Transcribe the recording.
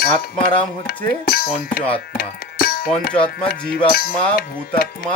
আত্মারাম হচ্ছে পঞ্চ আত্মা। পঞ্চ আত্মা জীবাত্মা, ভূতাত্মা,